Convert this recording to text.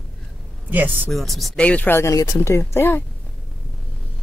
Yes, we want some. David's probably gonna get some too. Say hi.